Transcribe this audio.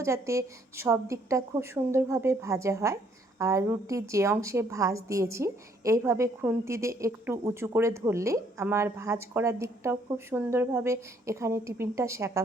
যাতে সব দিকটা খুব সুন্দরভাবে ভাজা হয়। আর রুটির যে অংশে ভাঁজ দিয়েছি এইভাবে খুন্তি দিয়ে একটু উঁচু করে ধরলেই আমার ভাঁজ করার দিকটাও খুব সুন্দরভাবে এখানে টিফিনটা সেঁকা।